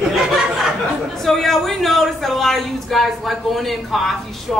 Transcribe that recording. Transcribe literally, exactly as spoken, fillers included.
So yeah, we noticed that a lot of you guys like going in coffee shops.